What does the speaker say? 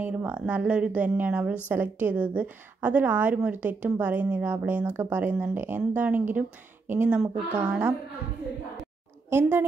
നല്ലൊരു ഇത് തന്നെയാണ് അവൾ സെലക്ട് ചെയ്തത്. അതിൽ ആരും ഒരു തെറ്റും പറയുന്നില്ല അവളെ എന്നൊക്കെ പറയുന്നുണ്ട്. എന്താണെങ്കിലും ഇനി നമുക്ക് കാണാം. എന്താണ്.